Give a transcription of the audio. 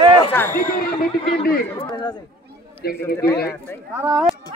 निकै राम्रो defending. Number 2लाई।